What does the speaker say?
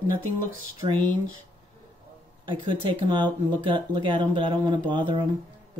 Nothing looks strange. I could take them out and look at them, but I don't want to bother them.